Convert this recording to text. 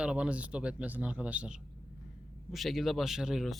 Arabanız istop etmesin arkadaşlar. Bu şekilde başarıyoruz.